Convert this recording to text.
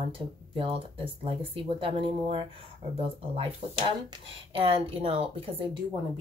To build this legacy with them anymore or build a life with them. And, you know, because they do want to be.